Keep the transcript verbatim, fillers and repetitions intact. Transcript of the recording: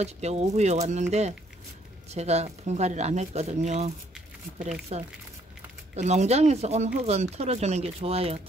어저께 오후에 왔는데 제가 분갈이를 안 했거든요. 그래서 농장에서 온 흙은 털어주는 게 좋아요.